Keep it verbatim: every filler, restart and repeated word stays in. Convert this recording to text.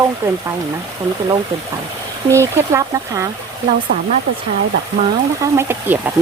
ล่งเกินไปเห็นไหมตรงนี้จะโล่งเกินไป มีเคล็ดลับนะคะ เราสามารถจะใช้แบบไม้นะคะ ไม้ตะเกียบแบบ